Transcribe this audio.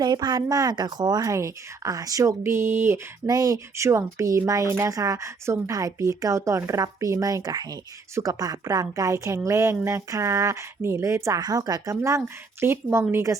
ใดผ่านมาก็ขอให้โชคดีในช่วงปีใหม่นะคะ ส่งท้ายปีเก่าต้อนรับปีใหม่ก็ให้สุขภาพร่างกายแข็งแรงนะคะ นี่เลยจ้า เฮาก็กำลังติดหม่องนี้ก็